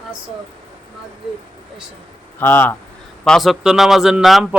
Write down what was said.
আসর, মাগরিব, এশা। হ্যাঁ, পাঁচ ওয়াক্ত নামাজের নাম।